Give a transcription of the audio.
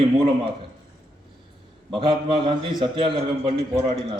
மூலமாக. மகாத்மா காந்தி சத்தியாகிரகம் பண்ணி போராடினார்.